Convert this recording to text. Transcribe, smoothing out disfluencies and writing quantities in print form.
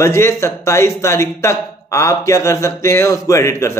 बजे 27 तारीख तक आप क्या कर सकते हैं, उसको एडिट कर सकते हैं।